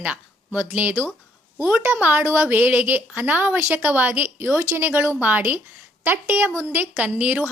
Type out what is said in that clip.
ಮೊದಲನೇದು, ಊಟ ಮಾಡುವ ವೇಳೆಗೆ ಅನಾವಶ್ಯಕವಾಗಿ ಯೋಚನೆಗಳು ಮಾಡಿ ತಟ್ಟೆಯ ಮುಂದೆ ಕಣ್ಣೀರು.